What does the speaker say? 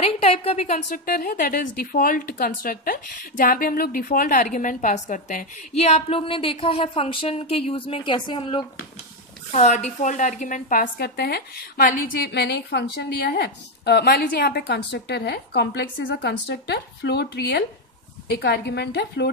एक टाइप का भी कंस्ट्रक्टर है, that is default constructor, जहाँ पे हम लोग default argument pass करते हैं। ये आप लोग ने देखा है फंक्शन के यूज में कैसे हम लोग default argument pass करते हैं। मान लीजिए मैंने एक फंक्शन लिया है, मान लीजिए यहाँ पे कंस्ट्रक्टर है, complex is a constructor, float real एक आर्ग्यूमेंट है, फ्लोट।